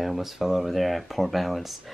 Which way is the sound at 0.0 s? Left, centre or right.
Centre.